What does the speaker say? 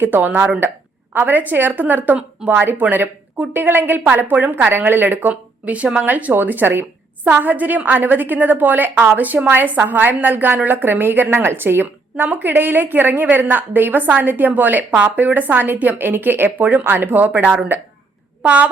തോന്നാറുണ്ട്. അവരെ ചേർത്ത് നിർത്തും, വാരിപ്പുണരും. കുട്ടികളെങ്കിൽ പലപ്പോഴും കരങ്ങളിലെടുക്കും, വിഷമങ്ങൾ ചോദിച്ചറിയും. സാഹചര്യം അനുവദിക്കുന്നത് പോലെ ആവശ്യമായ സഹായം നൽകാനുള്ള ക്രമീകരണങ്ങൾ ചെയ്യും. നമുക്കിടയിലേക്ക് ഇറങ്ങി വരുന്ന ദൈവസാന്നിധ്യം പോലെ പാപ്പയുടെ സാന്നിധ്യം എനിക്ക് എപ്പോഴും അനുഭവപ്പെടാറുണ്ട്.